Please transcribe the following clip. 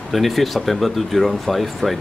25th September 2015, Friday.